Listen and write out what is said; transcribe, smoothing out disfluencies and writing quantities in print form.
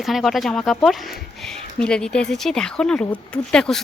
এখানে কটা জামা কাপড় মিলে দিতে এসেছি। দেখো না রোদ্দুর দেখো।